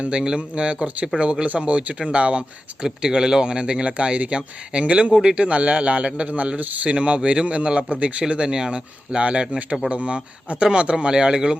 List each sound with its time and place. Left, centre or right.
0.0 s speech: right
2.8 s speech: centre
8.3 s speech: centre